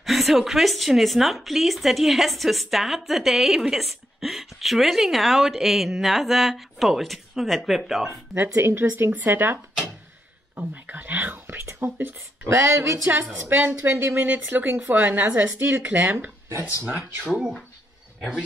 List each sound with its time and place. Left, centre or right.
0.0 s a woman's voice: centre
8.4 s speech: right
10.7 s speech: right
16.9 s speech: centre